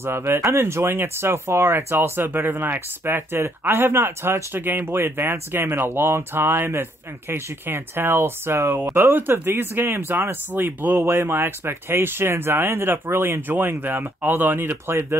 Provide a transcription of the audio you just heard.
Of it. I'm enjoying it so far. It's also better than I expected. I have not touched a Gameboy Advance game in a long time, in case you can't tell, so both of these games honestly blew away my expectations. I ended up really enjoying them, although I need to play this